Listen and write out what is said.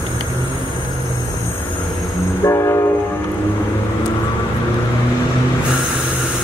(no speech)